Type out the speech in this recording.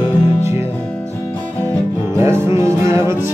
Yet. The lessons never.